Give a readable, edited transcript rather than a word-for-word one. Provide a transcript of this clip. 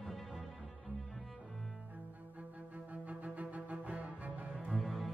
(no speech)